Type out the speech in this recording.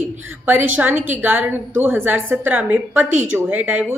परेशानी के कारण 2017 में पति जो है डाइवोर्स।